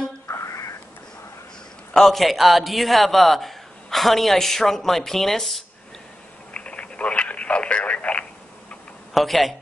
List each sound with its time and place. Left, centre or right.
0.3 s a sound: left
2.0 s a man's voice: centre
6.5 s telephone: left
9.1 s a man's voice: centre